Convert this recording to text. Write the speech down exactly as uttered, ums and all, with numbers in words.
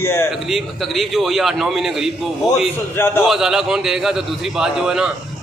तकलीफ तकलीफ जो हुई आठ नौ महीने गरीब को, वो भी वो अजाला कौन देगा। तो दूसरी बात जो है ना।